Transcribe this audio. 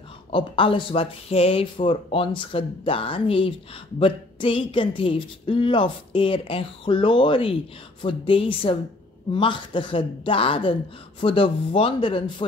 Op alles wat Gij voor ons gedaan heeft, betekend heeft. Lof, eer en glorie voor deze machtige daden, voor de wonderen, voor